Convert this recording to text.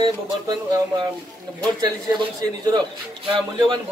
ବର୍ତ୍ତମାନ ଭୋଟ ଚାଲିଛି ଏବଂ ସେ ନିଜର ମୂଲ୍ୟବାନ।